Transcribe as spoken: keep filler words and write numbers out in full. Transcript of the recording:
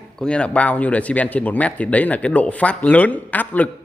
Có nghĩa là bao nhiêu decibel trên một mét thì đấy là cái độ phát lớn áp lực.